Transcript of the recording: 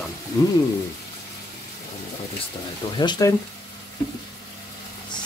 Dann kann ich das da herstellen.